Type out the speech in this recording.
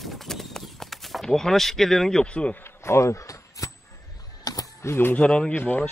뭐 하나 쉽게 되는 게 없어. 아휴, 이 농사라는 게 뭐 하나.